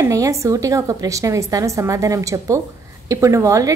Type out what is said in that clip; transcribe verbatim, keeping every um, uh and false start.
అన్నయ్య, సూటిగా ఒక ప్రశ్న వేస్తాను, సమాధానం చెప్పు. ఇప్పుడు నువ్వు ఆల్రెడీ